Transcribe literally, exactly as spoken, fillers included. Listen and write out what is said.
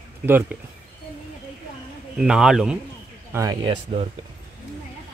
இதோ இருக்குது நாலும். ஆ எஸ், இதோ இருக்குது.